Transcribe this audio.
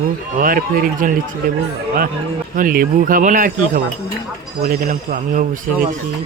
আবার ফের একজন নিচ্ছে লেবু। বাবা, এখন লেবু খাবো না আর কি খাবো বলে দিলাম। তো আমিও বসে গেছি।